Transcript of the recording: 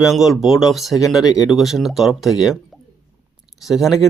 Bengal board of secondary এডুকেশনের তরফ থেকে। সেখানে।